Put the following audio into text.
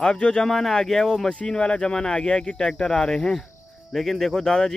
अब जो ज़माना आ गया है वो मशीन वाला ज़माना आ गया है कि ट्रैक्टर आ रहे हैं, लेकिन देखो दादाजी।